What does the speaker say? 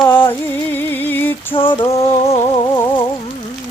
아이처럼.